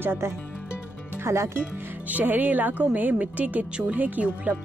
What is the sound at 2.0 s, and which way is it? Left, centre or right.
Speech, right.